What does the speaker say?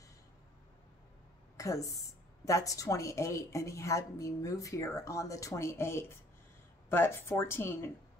Because that's 28, and he had me move here on the 28th. But 14